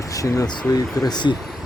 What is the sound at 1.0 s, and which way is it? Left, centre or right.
Speech, left.